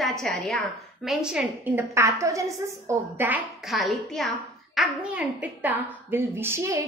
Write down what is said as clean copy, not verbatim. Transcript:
Acharya mentioned in the pathogenesis of that Khalitya, Agni and Pitta will vitiate.